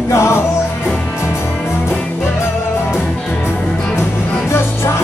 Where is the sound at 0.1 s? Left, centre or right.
Left.